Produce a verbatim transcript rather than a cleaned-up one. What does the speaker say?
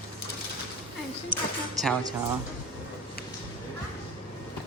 Einen schönen Tag noch. Ciao, ciao.